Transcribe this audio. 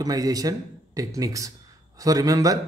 Optimization techniques. So remember,